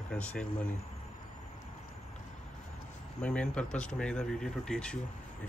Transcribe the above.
You can save money. My main purpose to make the video to teach you. If